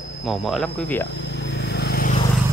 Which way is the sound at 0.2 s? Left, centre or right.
Centre.